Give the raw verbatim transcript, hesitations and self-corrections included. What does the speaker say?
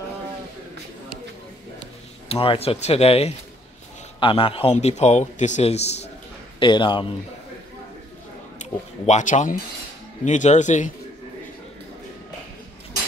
All right, so today I'm at Home Depot. This is in um, Watchung, New Jersey.